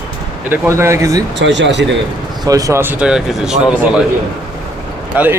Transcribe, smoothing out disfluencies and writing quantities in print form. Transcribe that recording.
এটা কয় টাকা কেজি? 680 টাকা। 680 টাকা কেজি সরমালাই। আর।